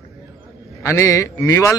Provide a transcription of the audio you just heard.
అని మీ వాళ్ళు.